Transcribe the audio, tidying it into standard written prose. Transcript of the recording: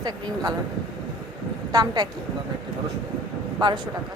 Green colour, দামটা কি? দাম একটি 1200 টাকা। 1200 টাকা।